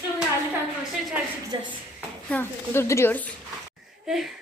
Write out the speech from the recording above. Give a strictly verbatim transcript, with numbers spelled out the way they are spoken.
Geldik arkadaşlar, içeri çekeceğiz. Ha, durduruyoruz.